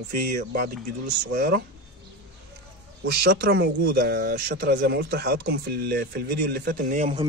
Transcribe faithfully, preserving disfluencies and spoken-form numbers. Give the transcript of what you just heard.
وفي بعض الجدول الصغيرة، والشطرة موجودة. الشطرة زي ما قلت لحضراتكم في في الفيديو اللي فات ان هي مهمة.